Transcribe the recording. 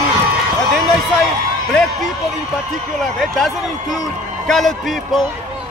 But then they say black people in particular. That doesn't include colored people.